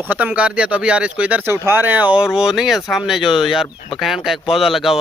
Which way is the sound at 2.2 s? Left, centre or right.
Centre.